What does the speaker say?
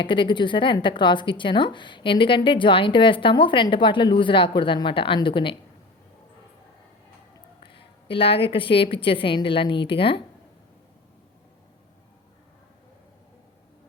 Neck దగ్గర చూసారా ఎంత క్రాస్కి ఇచ్చానో, ఎందుకంటే జాయింట్ వేస్తాము, ఫ్రంట్ పార్ట్లో లూజ్ రాకూడదు అనమాట. అందుకనే ఇలాగ ఇక్కడ షేప్ ఇచ్చేసేయండి ఇలా నీట్గా.